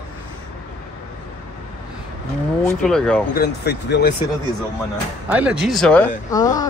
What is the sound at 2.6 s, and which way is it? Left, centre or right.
Speech, centre.